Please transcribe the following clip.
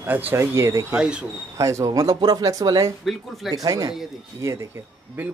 अच्छा ये देखिए हाई सो, मतलब पूरा फ्लेक्सिबल है, बिल्कुल फ्लेक्सिबल है। ये देखिए, ये देखिए।